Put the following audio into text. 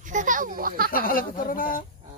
ভালো করো না।